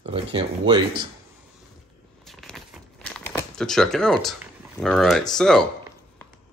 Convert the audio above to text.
that I can't wait to check out. All right, so.